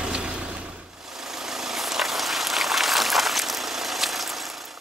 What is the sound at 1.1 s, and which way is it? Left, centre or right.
Vehicle, centre.